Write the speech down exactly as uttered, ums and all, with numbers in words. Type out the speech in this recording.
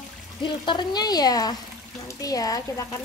Filternya ya. Nanti ya kita akan.